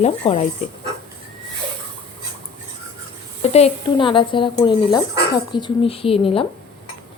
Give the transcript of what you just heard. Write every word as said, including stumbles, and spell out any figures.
কড়াইতে। এটা একটু নাড়াচাড়া করে নিলাম, সব কিছু মিশিয়ে নিলাম।